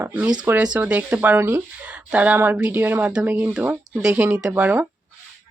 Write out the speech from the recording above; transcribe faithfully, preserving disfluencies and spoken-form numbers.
Miss করেছো, দেখতে পারোনি, তারা আমার ভিডিওর মাধ্যমে কিন্তু দেখে নিতে পারো।